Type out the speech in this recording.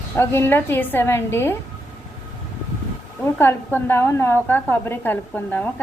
ఒక గిన్నెలో తీసామండి. ఇప్పుడు కలుపుకుందాము. నూక కొబ్బరి కలుపుకుందాము.